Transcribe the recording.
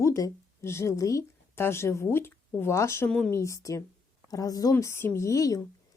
Люди жили та живуть у вашому місті. Разом з сім'єю.